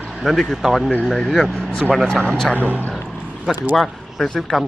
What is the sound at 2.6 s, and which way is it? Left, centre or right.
Speech, right.